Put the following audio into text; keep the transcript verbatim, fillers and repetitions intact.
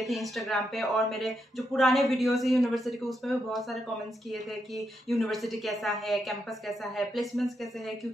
थे इंस्टाग्राम पे, और मेरे जो पुराने वीडियोस है यूनिवर्सिटी के उसमें भी बहुत सारे कमेंट्स किए थे कि यूनिवर्सिटी कैसा है, कैंपस कैसा है, प्लेसमेंट्स कैसे है, क्योंकि।